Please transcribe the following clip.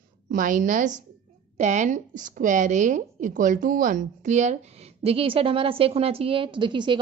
Minus tan square A equal to 1। Clear? देखिए इस side हमारा सेक होना चाहिए, तो देखिए सेक।